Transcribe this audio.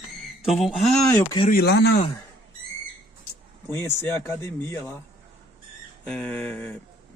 Então vamos. Ah, eu quero ir lá na... conhecer a academia lá.